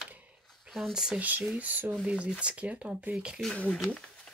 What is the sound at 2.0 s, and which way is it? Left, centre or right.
Speech, centre.